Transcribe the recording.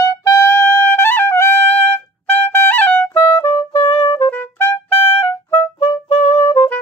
(no speech)